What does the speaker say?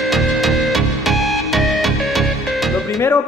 Lo primero